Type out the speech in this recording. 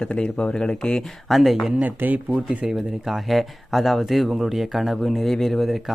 இருப்பவர்களுக்கு அந்த எண்ணத்தை பூர்த்தி செய்வதற்காக, அதாவது உங்களுடைய கனவு நிறைவேறுவதற்காக.